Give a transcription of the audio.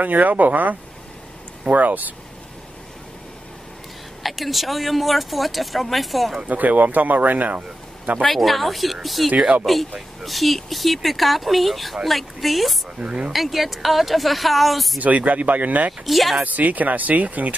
On your elbow, huh? Where else? I can show you more photo from my phone. Okay, well, I'm talking about right now. Not before. Right now, he To your elbow. He pick up me like this and get out of a house. So he grabbed you by your neck? Yes. Can I see? Can I see? Can you?